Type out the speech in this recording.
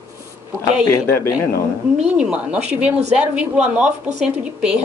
Porque a perda é bem menor, né? Mínima. Nós tivemos 0,9% de perda.